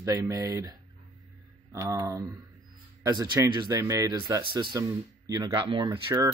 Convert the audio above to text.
They made, as the changes they made as that system, you know, got more mature.